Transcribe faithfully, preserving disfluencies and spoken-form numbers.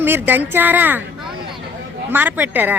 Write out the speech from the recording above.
మీరు దంచారా, మరపెట్టారా?